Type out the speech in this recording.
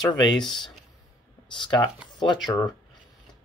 Servais, Scott Fletcher,